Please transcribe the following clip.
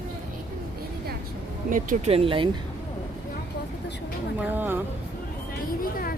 Metro train line. মা।